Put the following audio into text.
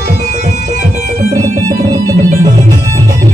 (no speech)